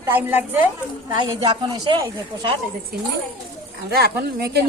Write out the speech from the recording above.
Time লাগছে, তাই এই যে এখন এসে এই যে প্রসাদ, এই যে চিনি আমরা এখন মেখে।